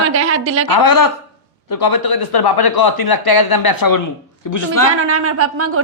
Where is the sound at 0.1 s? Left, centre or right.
Right.